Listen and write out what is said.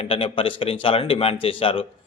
వెంటనే పరిష్కరించాలని డిమాండ్ చేశారు.